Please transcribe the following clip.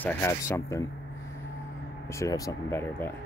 I have something. I should have something better, but.